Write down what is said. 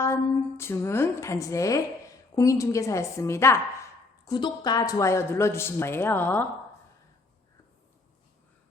중흥 단지의 공인중개사였습니다. 구독과 좋아요 눌러주신 거예요.